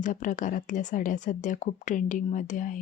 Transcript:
प्रकारातल्या साड्या सध्या खूप ट्रेंडिंगमध्ये आहे.